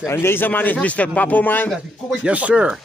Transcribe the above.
En deze man is Mr. Papoman. Yes, sir.